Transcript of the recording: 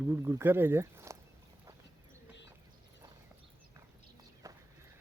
Good good કરે છે.